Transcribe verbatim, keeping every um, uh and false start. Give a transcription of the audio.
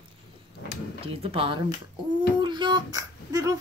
Do the bottom. Oh, look, little